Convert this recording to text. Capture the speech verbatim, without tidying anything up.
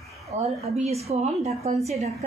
और अभी इसको हम ढक्कन से ढककर।